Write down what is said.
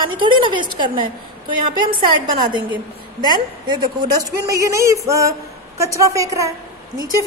पानी थोड़ी ना वेस्ट करना है, तो यहाँ पे हम सैड बना देंगे। Then ये देखो डस्टबिन में ये नहीं कचरा फेंक रहा है, नीचे।